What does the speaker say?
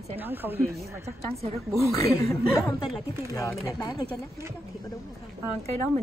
Sẽ nói câu gì nhưng mà chắc chắn sẽ rất buồn. Có thông tin là cái phim này mình đã bán được cho Netflix á, thì có đúng hay không? Cái đó mình.